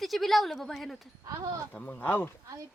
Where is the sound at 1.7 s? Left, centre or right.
Left.